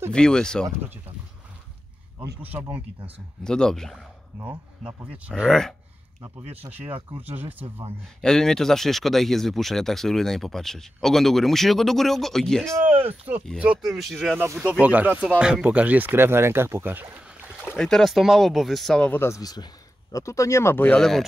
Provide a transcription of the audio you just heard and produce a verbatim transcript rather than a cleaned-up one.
Wiły są. A kto cię tak oszukał? On puszcza bąki ten sum. To dobrze. No, na powietrze. Na powietrze się jak kurczę żywce w wannie. Ja, mnie to zawsze szkoda ich jest wypuszczać, ja tak sobie lubię na nie popatrzeć. Ogon do góry, musisz ogon do góry, ogon. O, jest. Jest! Co, Jest. co ty myślisz, że ja na budowie Pokaż. nie pracowałem? Pokaż, jest krew na rękach, pokaż. Ej, teraz to mało, bo wyssała woda z Wisły. No tutaj nie ma, bo ja Nie. lewą.